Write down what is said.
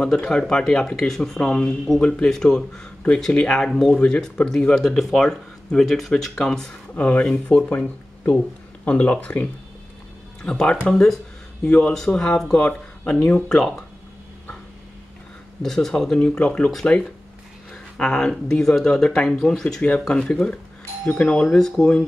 Other third-party application from Google Play Store to actually add more widgets, but these are the default widgets which comes in 4.2 on the lock screen. Apart from this, you also have got a new clock. This is how the new clock looks like, and these are the other time zones which we have configured. You can always go.